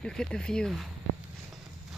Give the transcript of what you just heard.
Look at the view.